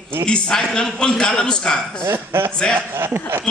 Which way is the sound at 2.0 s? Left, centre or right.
Right.